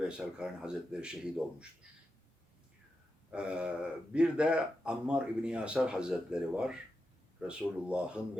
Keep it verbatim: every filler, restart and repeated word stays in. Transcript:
Veysel Karani Hazretleri şehit olmuştur. Ee, bir de Ammar İbni Yaser Hazretleri var. Resulullah'ın.